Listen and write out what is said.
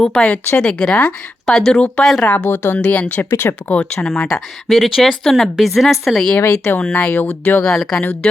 రూపాయి వచ్చే దగ్గర 10 రూపాయలు రాబోతుంది అని చెప్పి చెప్పుకోవచ్చు అనమాట. వీరు చేస్తున్న బిజినెస్లు ఏవైతే ఉన్నాయో, ఉద్యోగాలు కానీ